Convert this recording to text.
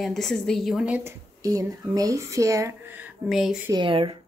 And this is the unit in Mayfair,